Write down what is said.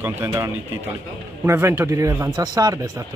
Contenderanno i titoli. Un evento di rilevanza sarda è stato.